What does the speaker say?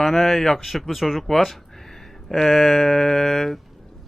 Tane yakışıklı çocuk var.